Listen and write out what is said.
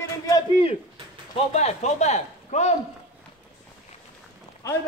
In den VIP! Fall back, fall back! Komm!